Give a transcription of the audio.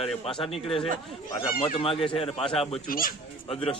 પાછા નીકળે છે, પાછા મત માગે છે અને પાછા આ બચ્ચું અદ્રશ્ય.